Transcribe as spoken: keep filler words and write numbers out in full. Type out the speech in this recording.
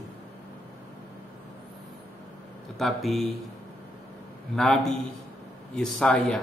Tetapi Nabi Yesaya.